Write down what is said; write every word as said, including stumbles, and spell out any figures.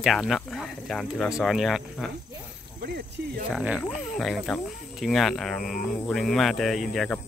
อาจารย์เนาะอาจารย์ที่เราสอนอยู่ครับ อาจารย์เนี่ยไปกับทีมงานอ่าผู้หนึ่งมาแต่อินเดียกับ